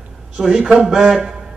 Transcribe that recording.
So he come back.